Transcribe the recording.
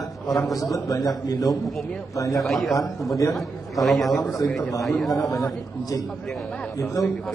Orang tersebut banyak minum, banyak makan, kemudian kalau malam sering terbangun karena banyak kencing. Itu.